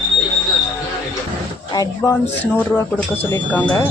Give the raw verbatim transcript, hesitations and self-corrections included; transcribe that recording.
Advance நூறுரூவா கொடுக்க சொல்லியிருக்காங்க.